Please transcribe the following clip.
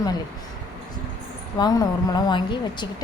மல்லி வாங்கினோம், ஒரு முழம் வாங்கி வச்சுக்கிட்டு.